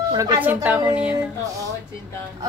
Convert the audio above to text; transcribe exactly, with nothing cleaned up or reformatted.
Murag otsenta ko niya. Oo, otsinta.